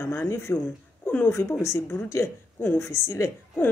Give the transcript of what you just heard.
Máa nífẹ̀ẹ́ òun, kóun ó fi bóun ṣe burú díẹ̀, kóun ó fi sílẹ̀, kóun.